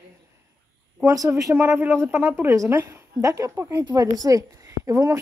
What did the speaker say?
Com essa vista maravilhosa para a natureza, né? Daqui a pouco a gente vai descer. Eu vou mostrar.